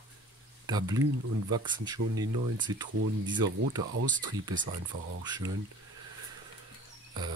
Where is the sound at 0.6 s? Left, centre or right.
Centre.